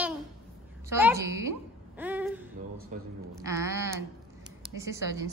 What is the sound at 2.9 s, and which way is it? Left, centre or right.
Speech, centre.